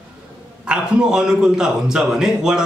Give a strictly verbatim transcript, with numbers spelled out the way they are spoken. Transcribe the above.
आफ्नो अनुकूलता हुन्छ भने वडा।